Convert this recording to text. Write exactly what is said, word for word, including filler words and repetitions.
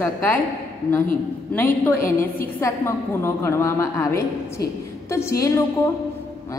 શકાય નહીં, નહીં તો એને શિક્ષાત્મક ગુનો ગણવામાં આવે છે. તો જે લોકો